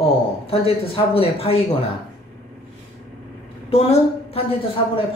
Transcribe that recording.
탄젠트 4분의 파이거나 또는 탄젠트 4분의